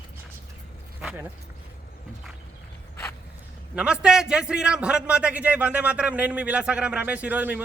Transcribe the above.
ఓకేనా? నమస్తే, జై శ్రీరామ్, భరత్ మాతాకి జై, వందే మాతరం. నేను మీ విలాసాగరం రమేష్. ఈరోజు మీ